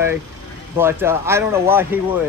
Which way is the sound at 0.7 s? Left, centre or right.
Centre.